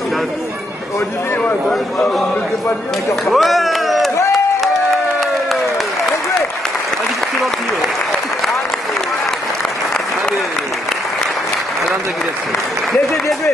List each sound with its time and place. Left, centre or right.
1.4 s speech: centre
3.3 s a sound: centre
12.9 s applause: centre